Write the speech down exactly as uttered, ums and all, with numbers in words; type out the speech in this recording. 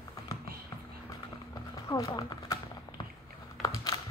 Hold on.